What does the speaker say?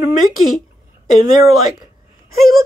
Mickey, and they were like, hey, look.